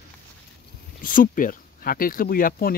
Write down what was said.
Super. Haqiqiy bu Yaponiya.